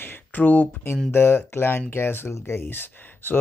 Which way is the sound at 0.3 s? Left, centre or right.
Left.